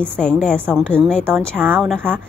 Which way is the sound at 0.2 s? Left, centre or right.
Centre.